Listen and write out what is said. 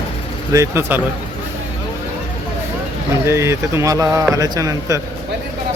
प्रयत्न चालू आहे. म्हणजे इथे तुम्हाला आल्याच्या नंतर.